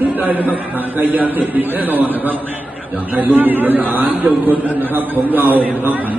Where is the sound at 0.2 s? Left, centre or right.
Right.